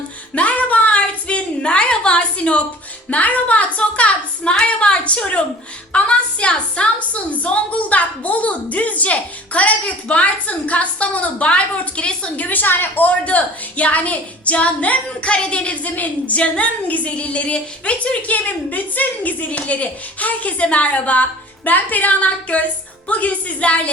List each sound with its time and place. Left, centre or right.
0.3 s a sound: left
3.1 s a woman's voice: left
12.5 s a woman's voice: left